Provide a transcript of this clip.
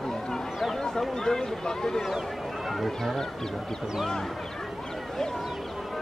वो उठाएगा इधर की तरफ।